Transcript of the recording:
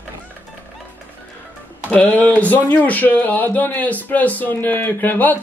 Zonjush, a doni espresso në krevat?